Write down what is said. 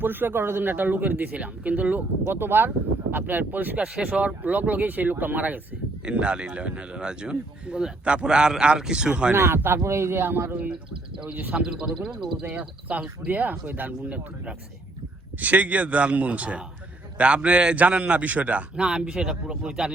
পরিষ্কার করার জন্য একটা লোকের দিয়েছিলাম, কিন্তু গতবার আপনার পরিষ্কার শেষ হওয়ার লগ লগেই সেই লোকটা মারা গেছে। ইন্না লিল্লাহি ওয়া ইন্না ইলাইহি রাজিউন। বুঝলেন? তারপরে আর আর কিছু হয় না? না, তারপরে এই যে আমার ওই ওই যে শান্তির কথা বললেন, ও যে চাষ দিয়ে ওই ধান বুনে রাখছে। সে গিয়ে ধান বুনছে। তা আপনি জানেন না বিষয়টা? না, আমি বিষয়টা পুরোপুরি জানি।